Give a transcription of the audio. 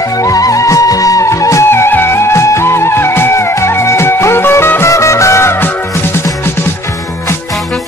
(no speech)